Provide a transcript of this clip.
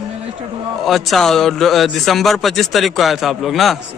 अच्छा, दिसंबर 25 तारीख को आया था आप लोग ना?